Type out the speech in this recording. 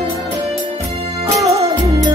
Oh, no.